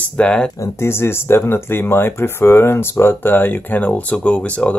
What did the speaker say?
That, and this is definitely my preference, but you can also go with other